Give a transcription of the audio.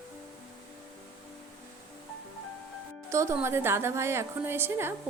তো তোমাদের দাদা ভাই এখনও এসে না।